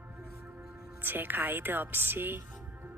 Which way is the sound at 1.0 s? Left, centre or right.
Right.